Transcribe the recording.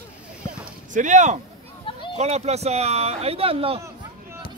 C'est bien. Prends la place à Aidan là.